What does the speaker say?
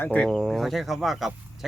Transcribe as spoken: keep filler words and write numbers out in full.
อังกฤษ อ๋อ เขาใช้คำว่ากับใช้